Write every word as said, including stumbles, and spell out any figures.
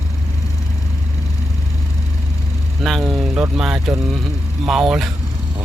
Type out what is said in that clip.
นั่งรถมาจนเมาแล้ว